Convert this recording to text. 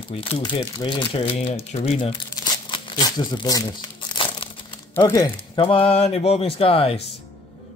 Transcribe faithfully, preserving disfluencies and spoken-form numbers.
Two hit Radiant Cherina, Cherina. It's just a bonus. Okay, come on, Evolving Skies.